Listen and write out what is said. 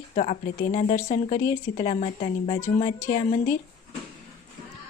તો આપણે તેના દર્શન કરીએ. શીતળા માતાની બાજુમાં જ છે આ મંદિર.